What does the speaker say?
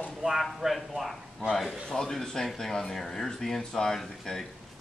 Black, red, black. Right, so I'll do the same thing on there. Here's the inside of the cake.